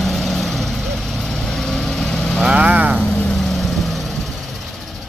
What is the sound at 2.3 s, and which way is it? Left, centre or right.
Vehicle, right.